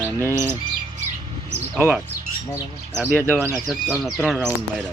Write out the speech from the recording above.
અને અવાક. આ બે દવાના છંટકાવના 3 રાઉન્ડ માર્યા.